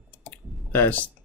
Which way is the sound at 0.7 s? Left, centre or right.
Left.